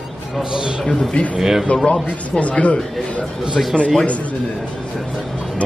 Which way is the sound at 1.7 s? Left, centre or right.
Left.